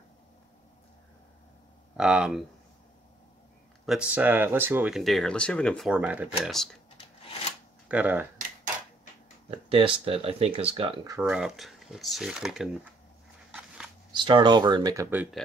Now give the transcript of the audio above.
Let's see what we can do here. Let's see if we can format a disk. I've got a disk that I think has gotten corrupt. Let's see if we can start over and make a boot disk.